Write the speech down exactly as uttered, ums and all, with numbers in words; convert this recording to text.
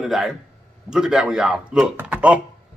Today. Look at that one, y'all. Look. Oh.